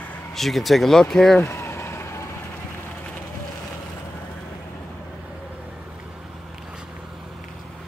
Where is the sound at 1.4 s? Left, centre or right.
Left.